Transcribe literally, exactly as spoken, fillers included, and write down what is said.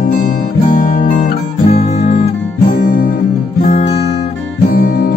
(no speech)